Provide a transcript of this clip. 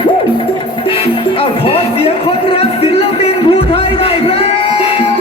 เอาขอเสียงคนรักศิลปินภูไทยหน่อยครับ